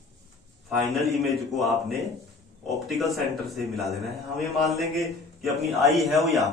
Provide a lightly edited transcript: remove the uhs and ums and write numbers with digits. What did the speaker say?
Final image को आपने optical centre से मिला देना है। हम ये मान लेंगे कि अपनी आई है वो यहाँ।